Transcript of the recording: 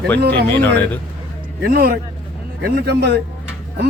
പറ്റിയ മീനാണ് ഇത്. 800, 850.